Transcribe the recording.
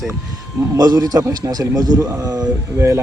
मजुरीचा प्रश्न असेल, मजूर वेळेला.